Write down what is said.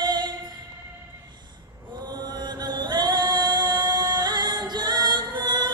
O'er the land of the